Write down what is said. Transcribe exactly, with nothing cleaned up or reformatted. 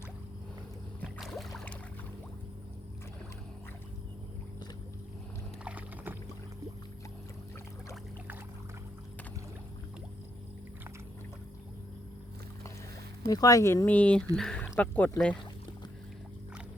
ไม่ค่อยเห็นมี ปรากฏเลย